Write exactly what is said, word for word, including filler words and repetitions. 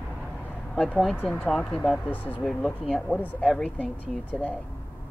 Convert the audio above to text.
My point in talking about this is we're looking at what is everything to you today.